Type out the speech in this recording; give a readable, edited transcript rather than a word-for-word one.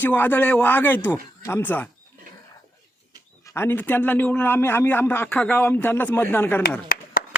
वादळ आहे, वाघ आहे तो आमचा आणि त्यांना निवडून आम्ही आमचा अख्खा गाव आम्ही त्यांनाच मतदान करणार.